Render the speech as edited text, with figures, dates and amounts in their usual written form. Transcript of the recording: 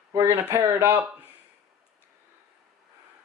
We're going to pair it up.